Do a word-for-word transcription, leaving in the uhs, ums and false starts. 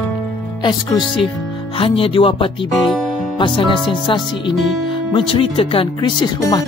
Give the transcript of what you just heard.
Eksklusif hanya di Wapa T V, pasangan sensasi ini menceritakan krisis rumah.